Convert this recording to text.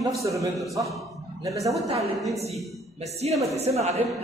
نفس ال remainder، صح؟ لما زودت على الاثنين C، ما ال C لما تقسمها على ال M.